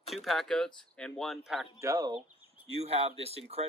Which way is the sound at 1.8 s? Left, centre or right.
Centre.